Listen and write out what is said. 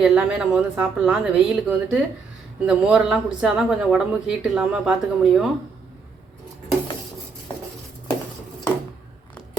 எல்லாமே நம்ம வந்து சாப்பிட்லாம். இந்த வெயிலுக்கு வந்துட்டு இந்த மோரெல்லாம் குடித்தா தான் கொஞ்சம் உடம்பு ஹீட் இல்லாமல் பார்த்துக்க முடியும்.